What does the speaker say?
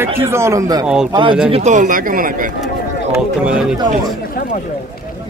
200 olindi. 6 million Jigit oldi aka, mana aka. 6 million 200.